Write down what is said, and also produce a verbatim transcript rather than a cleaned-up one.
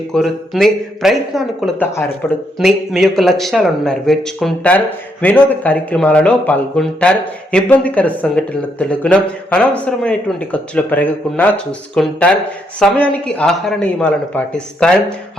చేకూరుతుంది. ప్రయత్నానుకూలత ఏర్పడుతుంది. మీ యొక్క లక్ష్యాలను నెరవేర్చుకుంటారు. వినోద కార్యక్రమాలలో పాల్గొంటారు. ఇబ్బందికర సంఘటనలు తొలగున. అనవసరమైనటువంటి ఖర్చులు పెరగకుండా చూసుకుంటారు. సమయానికి ఆహార నియమాలను పాటిస్తారు.